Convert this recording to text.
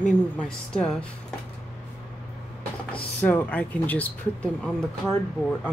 Let me move my stuff so I can just put them on the cardboard, on